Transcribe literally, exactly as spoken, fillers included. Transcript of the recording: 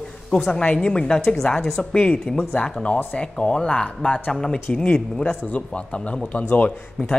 Cục sạc này như mình đang check giá trên Shopee thì mức giá của nó sẽ có là ba trăm năm mươi chín nghìn. Mình cũng đã sử dụng khoảng tầm là hơn một tuần rồi. Mình thấy.